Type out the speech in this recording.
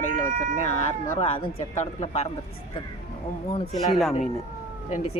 கடையில் வச்சுருந்தேன் 600. அதுவும் செத்த இடத்துல பறந்துருச்சு. 3 சீலா. ஷீலா மீன். 2.